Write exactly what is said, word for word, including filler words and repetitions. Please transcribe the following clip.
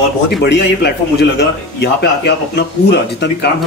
और बहुत ही बढ़िया ये प्लेटफॉर्म मुझे लगा। यहाँ पे आके आप अपना पूरा जितना भी काम है।